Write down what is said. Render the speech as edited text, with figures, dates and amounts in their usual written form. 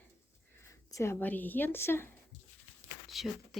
Це аборігенця. 4.